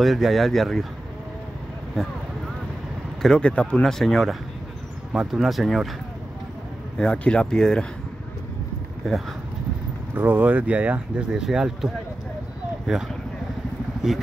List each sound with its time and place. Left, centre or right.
0.0 s speech: centre
2.0 s speech: centre
3.2 s speech: centre
5.1 s speech: centre
7.0 s speech: centre
10.1 s speech: right; by 14.2 s centre